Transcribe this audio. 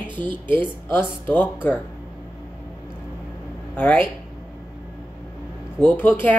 He is a stalker. All right? We'll put